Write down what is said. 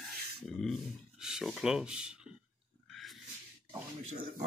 Ooh, so close. I want to make sure that.